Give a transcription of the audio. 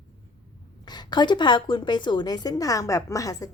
เขาจะพาคุณไปสู่ในเส้นทางแบบมหัศ